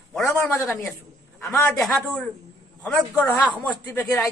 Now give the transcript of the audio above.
মৰমৰ মাজত আমি আছো। আমাৰ দেহাটোৰ সমগ্ৰ ৰহা সমষ্টিবাসী ৰাইজ।